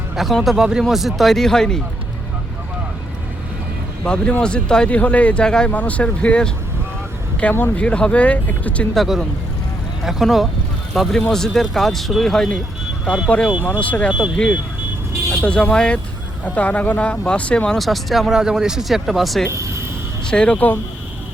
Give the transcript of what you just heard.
এখনও তো বাবরি মসজিদ তৈরি হয়নি। বাবরি মসজিদ তৈরি হলে এই জায়গায় মানুষের ভিড় কেমন ভিড় হবে একটু চিন্তা করুন। এখনও বাবরি মসজিদের কাজ শুরুই হয়নি, তারপরেও মানুষের এত ভিড়, এত জমায়েত, এত আনাগোনা। বাসে মানুষ আসছে, আমরা যেমন এসেছি একটা বাসে, সেই রকম।